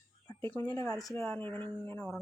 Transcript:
പട്ടിക്കുഞ്ഞിന്റെ കരച്ചിൽ കാരണം ഇവനിങ്ങനെ.